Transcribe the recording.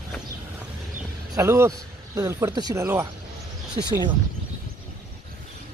Saludos desde el Fuerte Sinaloa. Sí, señor.